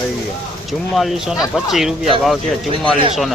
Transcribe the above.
4425 રૂપિયા ભાવ છે, 4400.